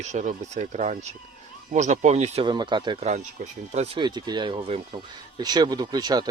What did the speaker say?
Ще робиться екранчик. Можна повністю вимикати екранчик, ось він працює, тільки я його вимкнув. Якщо я буду включати